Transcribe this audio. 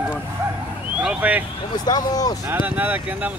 Profe. ¿Cómo estamos? Nada, nada, aquí andamos.